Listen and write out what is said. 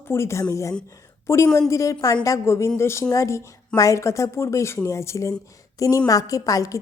পুরীধামে যান। পুরী মন্দিরের পাণ্ডা গোবিন্দ সিঙ্গারি মায়ের কথা পূর্বেই শুনিয়াছিলেন। তিনি মাকে পালকি।